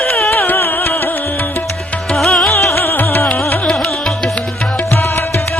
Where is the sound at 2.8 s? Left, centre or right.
Left.